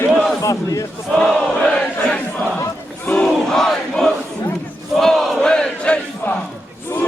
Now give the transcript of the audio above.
Społeczeństwa! Słuchaj głosu społeczeństwa!